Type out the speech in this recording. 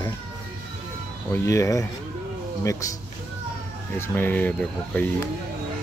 और ये है मिक्स, इसमें ये देखो कई।